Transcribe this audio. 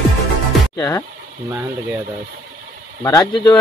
क्या है? महंत गयादास। महाराज जी जो।